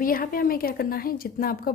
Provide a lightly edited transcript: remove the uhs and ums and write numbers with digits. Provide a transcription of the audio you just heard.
यहाँ पे हमें क्या करना है, जितना आपका